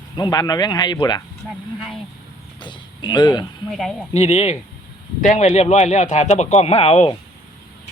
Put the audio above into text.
โรงพยาบาลหนองเวียงไฮพุ่นอ่ะ บ้านไห้ เออ มื้อใดอ่ะ นี่ดิแต่งไว้เรียบร้อยแล้วถ้าตะบักกล้องมาเอา